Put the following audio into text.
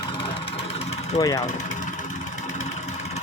ตัวยาวเลย